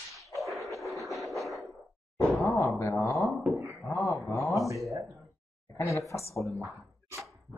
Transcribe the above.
Aber er kann ja eine Fassrolle machen.